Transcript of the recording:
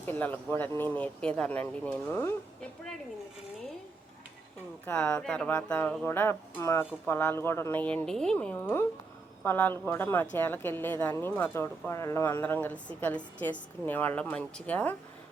పిల్లలకు కూడా అన్నీ నేర్పేదాన్నండి నేను. ఎప్పుడు అడిగింది పిన్ని? ఇంకా తర్వాత కూడా మాకు పొలాలు కూడా ఉన్నాయండి. మేము పొలాలు కూడా మా చేలకి వెళ్ళేదాన్ని. మా తోడికోడళ్ళు అందరం కలిసి కలిసి చేసుకునేవాళ్ళం మంచిగా.